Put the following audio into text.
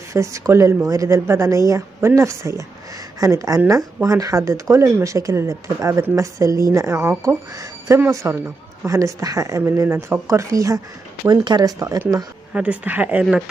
كل الموارد البدنية والنفسية. هنتأنى وهنحدد كل المشاكل اللي بتبقى بتمثل لينا إعاقة في مسارنا، وهنستحق مننا نفكر فيها ونكرس طاقتنا. هتستحق انك.